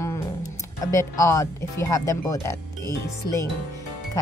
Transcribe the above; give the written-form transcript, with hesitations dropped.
a bit odd if you have them both at a sling.